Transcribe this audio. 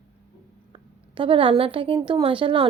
তবে রান্নাটা কিন্তু মাশাআল্লাহ।